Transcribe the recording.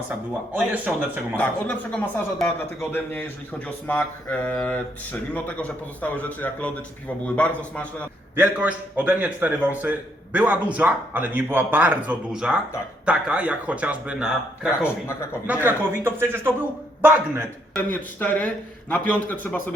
Była o jeszcze od lepszego masażu. Tak, od lepszego masaża, dlatego ode mnie, jeżeli chodzi o smak, 3. Mimo tego, że pozostałe rzeczy jak lody czy piwo były bardzo smaczne. Wielkość ode mnie cztery wąsy była duża, ale nie była bardzo duża. Tak. Taka jak chociażby na Krakowi. Na Krakowi, nie. Na Krakowi to przecież to był bagnet. Ode mnie 4, na piątkę trzeba sobie